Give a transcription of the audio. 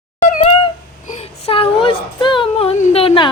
সাহস তো মন্দ না।